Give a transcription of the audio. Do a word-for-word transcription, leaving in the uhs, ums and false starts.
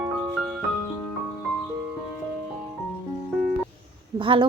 ভালো।